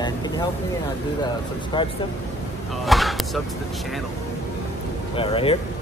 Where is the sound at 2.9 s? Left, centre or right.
Centre.